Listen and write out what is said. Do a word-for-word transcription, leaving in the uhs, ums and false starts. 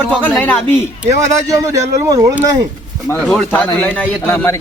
ચોકન લઈને આવી. એ વાત સાચી, અમે ડેલોલમાં રોડ નહીં. રોડ તમારે રસ્તા નહીં. થાય તો લઈને આવીએ તો. અને અમારી.